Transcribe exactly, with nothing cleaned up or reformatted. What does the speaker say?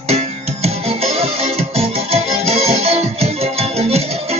(no speech)